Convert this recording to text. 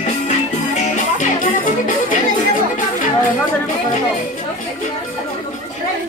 No tenemos para todo.